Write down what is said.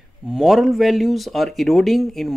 Moral values are eroding in